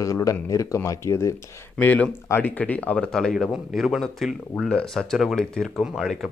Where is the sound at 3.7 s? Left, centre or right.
Centre.